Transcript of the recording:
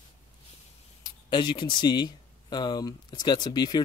As you can see, it's got some beefier